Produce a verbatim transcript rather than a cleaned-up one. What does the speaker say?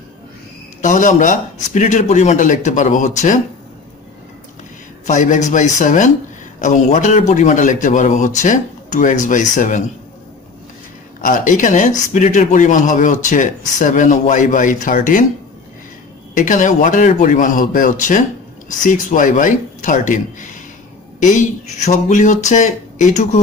তাহলে আমরা স্পিরিটের পরিমাণটা লিখতে পারবো হচ্ছে five x by seven এবং ওয়াটারের পরিমাণটা লিখতে পারবো হচ্ছে two x by seven. আর এখানে স্পিরিটের পরিমাণ হবে হচ্ছে seven Y by thirteen, এখানে ওয়াটারের পরিমাণ হবে হচ্ছে six Y by thirteen. এই সবগুলি হচ্ছে এইটুকু।